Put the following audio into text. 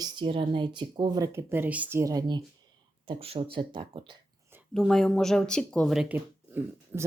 Стіране, і ці коврики перестірані. Так що це так от. Думаю, може, оці коврики.